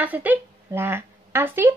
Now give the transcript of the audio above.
Acetic là axit.